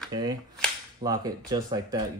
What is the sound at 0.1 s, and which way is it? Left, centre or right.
Cap gun, centre.